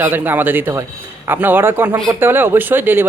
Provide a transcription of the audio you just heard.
Charge কিন্তু আমাদের দিতে হয়। আপনার অর্ডার কনফার্ম করতে হলে অবশ্যই ডেলিভারি।